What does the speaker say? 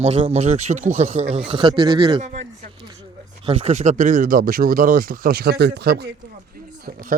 Може, як швидку, хай перевірить. Голова не закружилась. Хай швидка перевірить, да, бо що ви вдарились, то краще хай, Сейчас я скамейку вам принесу.